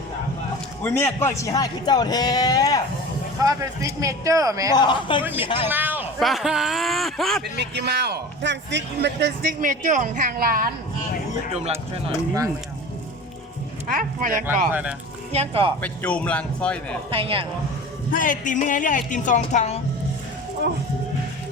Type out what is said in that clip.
อุ้ยแม่ก้อยชี้ให้คือเจ้าแท้ เขาว่าเป็น signature ไหม บอก มิกกี้เมาส์ ป๊าด เป็นมิกกี้เมาส์ ทางมันเป็น signature ของทางร้าน จุ่มลังช่วยหน่อยบ้าง ฮะมายังเกาะ ยังเกาะ ไปจูมลังสร้อยเนี่ย ให้ยัง ให้ไอติมนี่ไงเรียกไอติมซองทาง